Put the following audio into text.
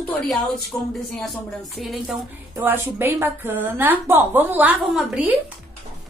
Tutorial de como desenhar a sobrancelha, então eu acho bem bacana. Bom, vamos lá, vamos abrir.